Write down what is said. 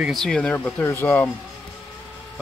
You can see in there, but there's